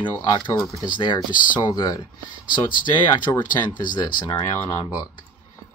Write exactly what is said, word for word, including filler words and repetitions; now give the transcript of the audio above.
October because they are just so good. So today, October tenth, is this in our Al-Anon book.